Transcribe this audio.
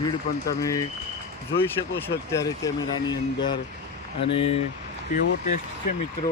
ભીડ પણ તમે જોઈ શકો છો અત્યારે કેમેરાની અંદર. અને કેવો ટેસ્ટ છે મિત્રો.